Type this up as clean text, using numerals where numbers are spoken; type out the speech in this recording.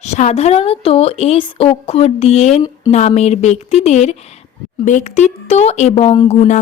সাধারণত এস অক্ষর দিয়ে নামের ব্যক্তিদের ব্যক্তিত্ব এবং।